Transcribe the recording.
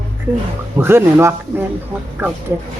ขึ้น มื้อคืนนี่เนาะ แม่น 697